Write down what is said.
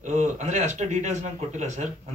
ಅಂದರೆ ಅಷ್ಟು ಡೀಟೇಲ್ಸ್ ನಂಗೆ ಕೊಟ್ಟಿಲ್ಲ ಸರ್.